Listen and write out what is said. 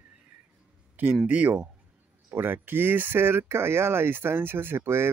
Quindío. Por aquí cerca, ya a la distancia, se puede